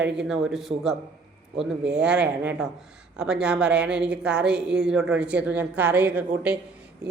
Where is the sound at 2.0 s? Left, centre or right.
Centre.